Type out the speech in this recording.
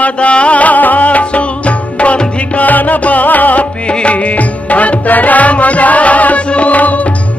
Ramadasu బంధికాన బాపి. Bhakta Ramadasu.